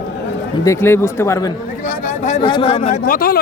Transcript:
দেখলেই বুঝতে পারবেন। প্রচুর আমদানি। কত হলো?